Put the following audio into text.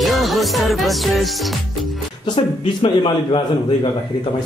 जस्तै बीचमा एमाले विभाजन हुँदै गर्दाखेरि तपाईँ।